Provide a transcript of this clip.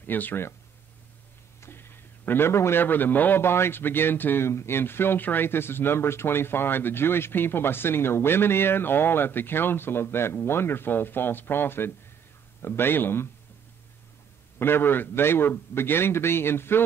Israel. Remember, whenever the Moabites began to infiltrate, this is Numbers 25, the Jewish people by sending their women in, all at the counsel of that wonderful false prophet, Balaam. Whenever they were beginning to be infiltrated,